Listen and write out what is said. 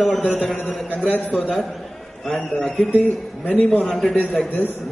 Award ಬೇರೆ ತಗೊಂಡಿದ್ದಾರೆ. Congrats for that. And Kitty, many more 100 days like this.